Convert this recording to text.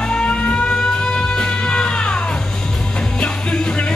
Nothing really.